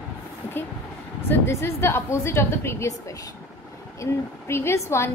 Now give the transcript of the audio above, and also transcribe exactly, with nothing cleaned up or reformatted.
Okay, so this is the opposite of the previous question. In previous one,